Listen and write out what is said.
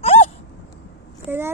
Fener.